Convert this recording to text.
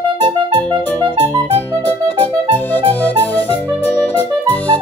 (no speech)